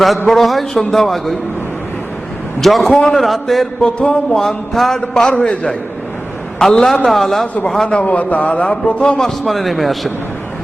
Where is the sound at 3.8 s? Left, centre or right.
Left.